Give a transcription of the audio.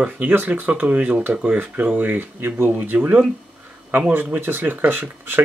Если кто-то увидел такое впервые и был удивлен, а может быть и слегка